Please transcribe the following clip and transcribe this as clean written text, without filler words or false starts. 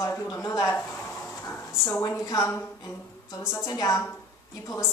A lot of people don't know that. So when you come and flip this upside down, you pull this.